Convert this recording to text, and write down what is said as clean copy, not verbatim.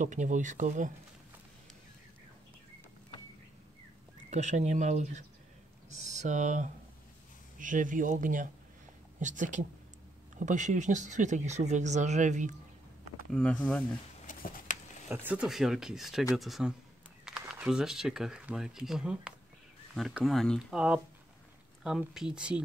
Stopnie wojskowe. Gaszenie małych zarzewi ognia. Jest taki... Chyba się już nie stosuje takich słów jak zarzewi. No chyba nie. A co to fiolki? Z czego to są? Po zaszczykach chyba jakiś. Narkomani. A ampicillin.